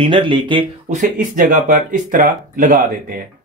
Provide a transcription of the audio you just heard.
Cleaner लेके उसे इस जगह पर इस तरह लगा देते हैं।